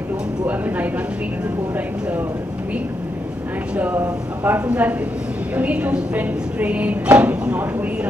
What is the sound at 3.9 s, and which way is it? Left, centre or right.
Speech, right.